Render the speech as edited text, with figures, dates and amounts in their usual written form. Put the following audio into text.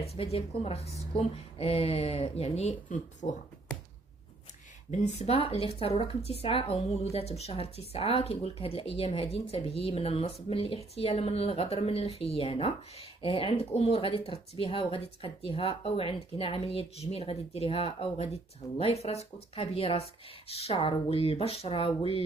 العتبة ديالكم راه خصكم يعني تنظفوها. بالنسبة اللي اختاروا رقم 9 او مولودات بشهر 9، كيقول لك هاد الأيام هادي انتبهي من النصب، من الاحتيال، من الغدر، من الخيانة. عندك أمور غادي ترتبيها وغادي تقديها، او عندك هنا عملية تجميل غادي ديريها، او غادي تهلاي في راسك وتقابلي راسك، الشعر والبشره.